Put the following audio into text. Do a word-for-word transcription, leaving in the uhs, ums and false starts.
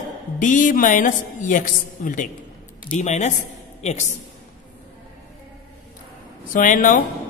D minus X will take, D minus X. So and now.